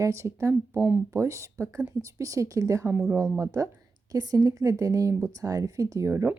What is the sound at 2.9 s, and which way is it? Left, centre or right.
Speech, right.